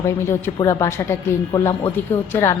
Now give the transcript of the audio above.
সবাই মিলে হচ্ছে পুরো বাসাটা ক্লিন করলাম। ওদিকে হচ্ছে রান্না।